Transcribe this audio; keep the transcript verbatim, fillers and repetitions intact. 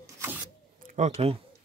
Okay.